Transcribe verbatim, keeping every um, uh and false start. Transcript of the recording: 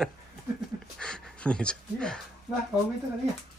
逃げちゃう。いいや。な、顔向いたからいいや。